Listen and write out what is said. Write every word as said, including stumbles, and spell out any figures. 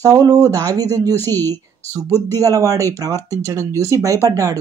సౌలు దావీదును చూసి సుబుద్ధి గలవాడై ప్రవర్తించడం చూసి భయపడ్డాడు.